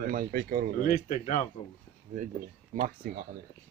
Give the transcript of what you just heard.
Nemá ani 5 korún. Lístek na autobus. Jedine, maximálne.